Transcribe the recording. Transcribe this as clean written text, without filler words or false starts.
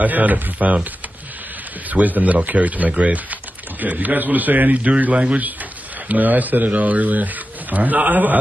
I found it profound. It's wisdom that I'll carry to my grave. Okay, you guys want to say any dirty language? No, I said it all earlier. All right. No, I